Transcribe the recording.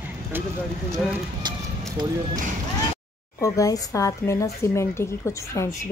और गाइस साथ में ना सीमेंटी की कुछ फ्रेंड्स।